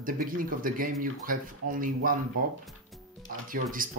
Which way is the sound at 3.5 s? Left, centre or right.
Right.